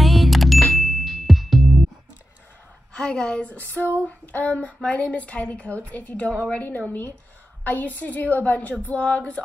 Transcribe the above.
Hi guys, so my name is Tylee Coates. If you don't already know me, I used to do a bunch of vlogs.